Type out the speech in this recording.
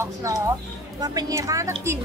เนาะว่าเป็นไงบ้างแต่กลิ่น